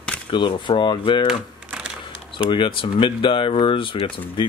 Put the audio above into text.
Good little frog there. So we got some mid divers, we got some deep